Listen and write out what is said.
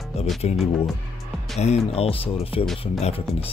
of Infinity War, and also to fit within African.